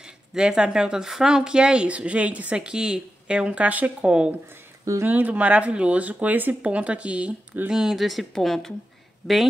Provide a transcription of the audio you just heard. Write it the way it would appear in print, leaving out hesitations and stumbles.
Deve estar me perguntando, Fran, o que é isso? Gente, isso aqui é um cachecol lindo, maravilhoso, com esse ponto aqui, lindo esse ponto, bem.